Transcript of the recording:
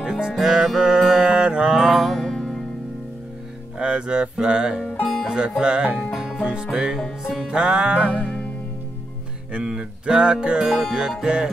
It's ever at home as I fly through space and time. In the dark of your